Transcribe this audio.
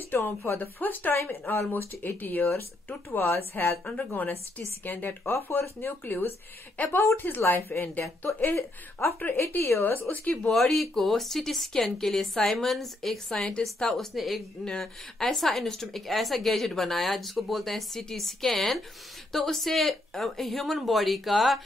Tomb for the first time in almost 80 years, Tutwas has undergone a CT scan that offers new clues about his life and death. तो after 80 years उसकी body को CT scan के लिए Symonds एक scientist था, उसने एक ऐसा इंस्ट्रूमेंट, एक ऐसा गैजेट बनाया जिसको बोलते हैं सीटी स्कैन। तो उससे ह्यूमन बॉडी का